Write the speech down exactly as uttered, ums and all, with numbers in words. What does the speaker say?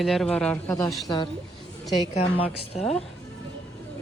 Neler var arkadaşlar T K Maxx'ta.